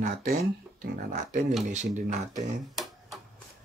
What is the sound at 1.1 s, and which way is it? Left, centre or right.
Speech, right.